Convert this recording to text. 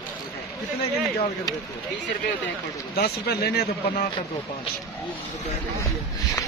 कितने की निकाल कर देते हो? 20 रुपए होते हैं फोटो। 10 रुपए लेने तो बना कर दो 5।